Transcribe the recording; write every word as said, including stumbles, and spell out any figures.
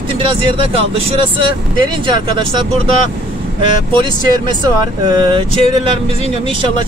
Biraz yerde kaldı. Şurası Derince arkadaşlar. Burada e, polis çevirmesi var. E, çevrelerimizi bilmiyorum. İnşallah.